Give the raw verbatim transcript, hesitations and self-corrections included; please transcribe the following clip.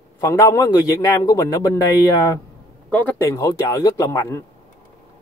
Phần đông á, người Việt Nam của mình ở bên đây có cái tiền hỗ trợ rất là mạnh.